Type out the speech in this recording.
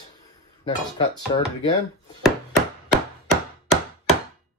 Next cut started again.